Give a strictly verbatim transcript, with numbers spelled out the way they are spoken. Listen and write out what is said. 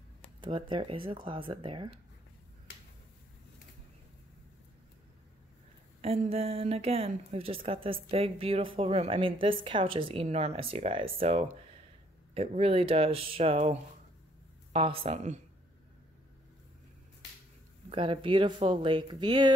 But there is a closet there. And then again, we've just got this big, beautiful room. I mean, this couch is enormous, you guys. So it really does show awesome. We've got a beautiful lake view.